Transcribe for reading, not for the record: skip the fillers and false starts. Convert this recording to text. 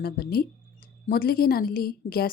ಬನ್ನಿ. ಮೊದಲಿಗೆ ನಾನಿಲ್ಲಿ ಗ್ಯಾಸ್.